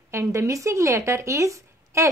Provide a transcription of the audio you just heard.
And the missing letter is H.